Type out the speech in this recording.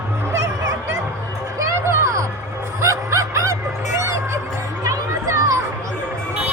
কে গো? কেমন আছো?